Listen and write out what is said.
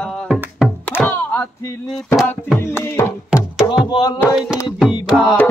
আথিলি পাথিলি হবলৈ নিদিবা।